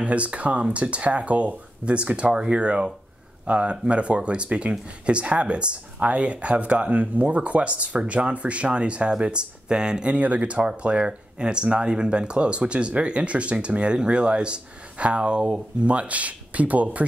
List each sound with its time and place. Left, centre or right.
0.0 s speech: right
10.1 s speech: right
15.9 s speech: right